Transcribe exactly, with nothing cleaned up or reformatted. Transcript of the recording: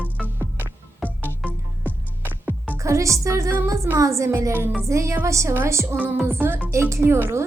Karıştırdığımız malzemelerimize yavaş yavaş unumuzu ekliyoruz.